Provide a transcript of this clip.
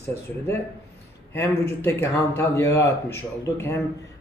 Kısa sürede hem vücuttaki hantal yağı atmış olduk hem